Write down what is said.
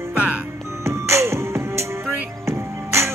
5, 4, 3, 2.